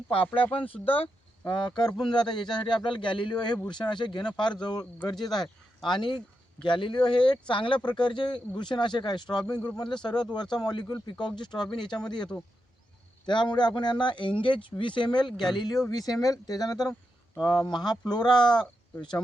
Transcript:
पापड्या पण सुद्धा करपून जातात. याच्यासाठी आपल्याला गॅलिलिओ हे बुरशीनाशक घेणं फार गरजेचं आहे. आणि गॅलिलिओ हे एक चांगल्या प्रकारचे बुरशीनाशक आहे. स्ट्रॉबिन ग्रुपमधलं सर्वात वरचा मॉलिक्यूल पिकॉकजी स्ट्रॉबिन याच्यामध्ये येतो. त्यामुळे आपण यांना engage 20 ml, Galileo 20 ml, त्याच्यानंतर महाफ्लोरा.